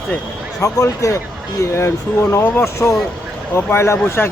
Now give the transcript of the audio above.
সকলকে শুভ নববর্ষ ও পয়লা বৈশাখ।